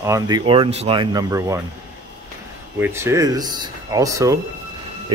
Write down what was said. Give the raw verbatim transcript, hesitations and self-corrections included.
On the orange line number one, which is also